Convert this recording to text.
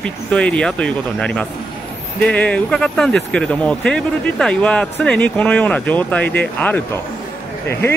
ピットエリアということになります。で、伺ったんですけれども、テーブル自体は常にこのような状態であると。で、閉